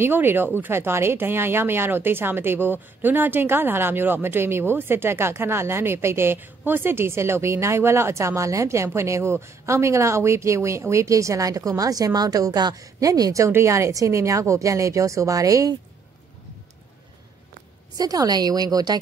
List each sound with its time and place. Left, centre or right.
0.0 s speech: right
13.5 s a woman's voice: right
17.9 s speech: right